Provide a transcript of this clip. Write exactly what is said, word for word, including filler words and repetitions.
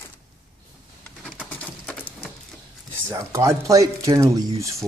This is our guide plate, generally used for